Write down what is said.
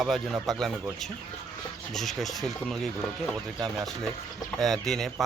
খাবারের জন্য পাগলামি করছে, বিশেষ করে সিল্কি মুরগিগুলোকে। ওদেরকে আমি আসলে দিনে